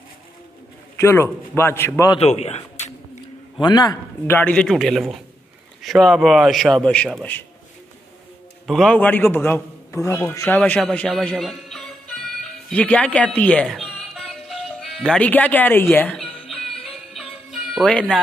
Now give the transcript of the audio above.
चलो बस बहुत हो गया, हो ना, गाड़ी से झूठे लवो। शाबाश शाबाश शाबाश, भगाओ गाड़ी को, भगाओ भगाओ, शाबाश शाबाश शाबाश शाबाश। ये क्या कहती है गाड़ी, क्या कह रही है? ओए ना।